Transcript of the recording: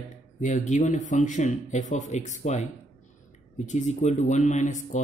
We have given a function f of xy which is equal to 1 minus cos.